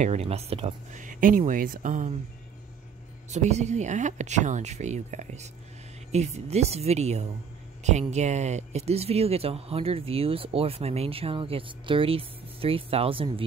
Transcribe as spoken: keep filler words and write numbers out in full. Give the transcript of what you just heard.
I already messed it up. Anyways, um, so basically I have a challenge for you guys. If this video can get, if this video gets a hundred views, or if my main channel gets thirty-three thousand views,